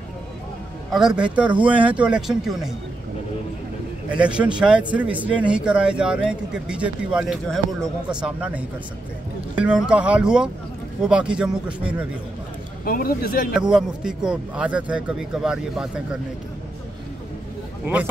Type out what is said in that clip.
अगर बेहतर हुए हैं तो इलेक्शन क्यों नहीं? इलेक्शन शायद सिर्फ इसलिए नहीं कराए जा रहे हैं क्योंकि बीजेपी वाले जो हैं वो लोगों का सामना नहीं कर सकते। दिल्ली में उनका हाल हुआ, वो बाकी जम्मू कश्मीर में भी होगा। महबूबा मुफ्ती को आदत है कभी कभार ये बातें करने की।